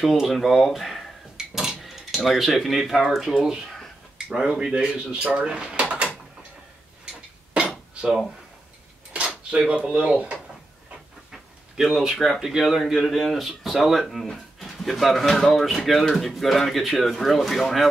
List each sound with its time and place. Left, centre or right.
0.0 s speech: centre; by 5.5 s right
5.8 s a sound: right
7.9 s dishes: centre
9.5 s speech: right
11.3 s a sound: centre
12.0 s speech: centre